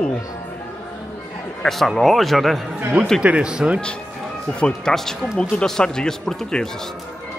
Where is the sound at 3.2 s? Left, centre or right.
Centre.